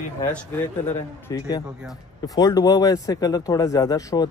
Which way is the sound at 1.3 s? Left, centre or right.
Centre.